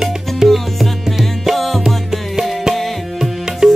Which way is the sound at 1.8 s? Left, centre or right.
Centre.